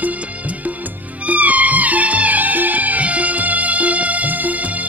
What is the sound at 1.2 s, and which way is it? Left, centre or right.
Music, right.